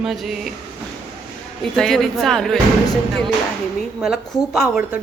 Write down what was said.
माझी इथे तयारी चालू आहे. डेकोरेशन केलेलं आहे मी. मला खूप आवडतं.